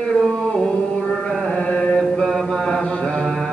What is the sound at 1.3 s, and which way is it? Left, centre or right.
Carnatic music, centre.